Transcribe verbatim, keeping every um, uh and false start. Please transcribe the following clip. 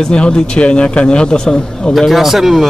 Bez nehody, či aj nejaká nehoda sa objavila? Tak já jsem.